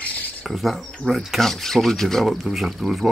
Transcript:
Because that red cap's fully developed. There was